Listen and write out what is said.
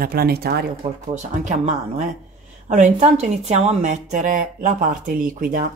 Planetaria o qualcosa, anche a mano, eh. Allora, intanto iniziamo a mettere la parte liquida.